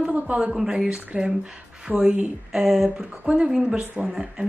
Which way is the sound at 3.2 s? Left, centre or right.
Right.